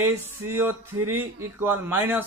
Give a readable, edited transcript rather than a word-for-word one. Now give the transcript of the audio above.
HCO3 equal minus.